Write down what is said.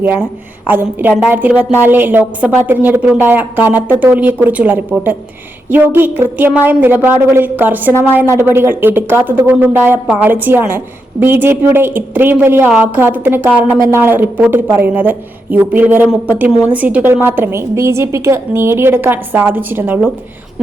അതും 2024-ലെ ലോക്സഭാ തിരഞ്ഞെടുപ്പിലുണ്ടായ കനത്ത തോൽവിയെക്കുറിച്ചുള്ള റിപ്പോർട്ട്. യോഗി കൃത്യമായ നിലപാടുകളിൽ കർശനമായ നടപടികൾ എടുക്കാത്തതുകൊണ്ടുണ്ടായ പാളിച്ചയാണ് ബിജെപിയുടെ ഇത്രയും വലിയ ആഘാതത്തിന് കാരണമെന്നാണ് റിപ്പോർട്ടിൽ പറയുന്നത്. യുപിയിൽ വെറും 33 സീറ്റുകൾ മാത്രമേ ബിജെപിക്ക് നേടിയെടുക്കാൻ സാധിച്ചിരുന്നുള്ളൂ.